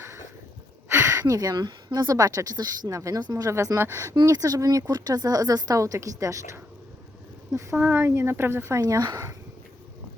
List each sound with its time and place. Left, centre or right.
0.0 s a sound: right
1.2 s speech: right
2.0 s speech: right
2.9 s speech: right
3.2 s speech: right
3.8 s speech: right
4.1 s speech: right
4.4 s speech: right
7.8 s speech: right
8.8 s speech: right